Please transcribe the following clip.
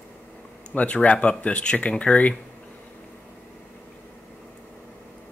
Let's wrap up this chicken curry.